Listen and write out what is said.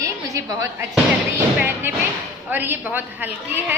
ये मुझे बहुत अच्छी लग रही है पहनने में और ये बहुत हल्की है।